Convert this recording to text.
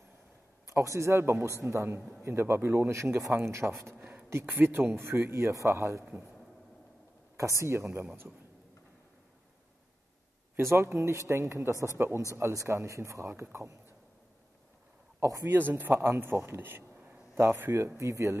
Auch sie selber mussten dann in der babylonischen Gefangenschaft die Quittung für ihr Verhalten kassieren, wenn man so will. Wir sollten nicht denken, dass das bei uns alles gar nicht in Frage kommt. Auch wir sind verantwortlich dafür, wie wir